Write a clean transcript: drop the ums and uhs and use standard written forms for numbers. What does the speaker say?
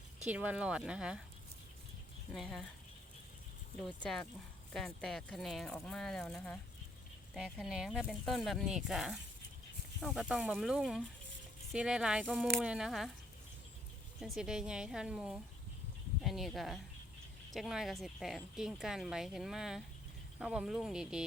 คิดว่ารอดนะคะ นี่ค่ะ ดูจากการแตกแขนงออกมาแล้วนะคะ แตกแขนงถ้าเป็นต้นแบบนี้ก็ เราก็ต้องบำรุง สิหลายๆ กว่าหมู่เลยนะคะ มันสิได้ใหญ่ทันหมู่ อันนี้ก็ จักหน่อยก็สิแตกกิ่งก้านใบขึ้นมา เราบำรุงดีๆ